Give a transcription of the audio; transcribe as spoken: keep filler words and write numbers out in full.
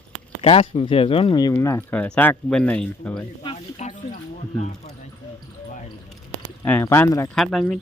કાસું છે સોનું, એવું ના ખવાય, શાક બનાવીને ખવાય. હા, પાંદડા ખાટા મીઠા.